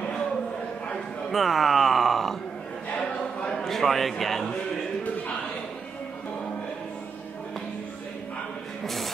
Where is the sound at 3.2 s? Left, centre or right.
Left.